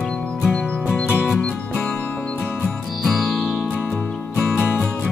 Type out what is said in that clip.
(no speech)